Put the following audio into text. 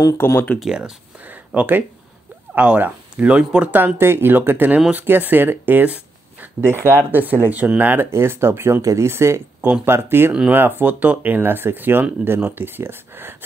Como tú quieras. ¿Ok? Ahora, lo importante y lo que tenemos que hacer es dejar de seleccionar esta opción que dice compartir nueva foto en la sección de noticias.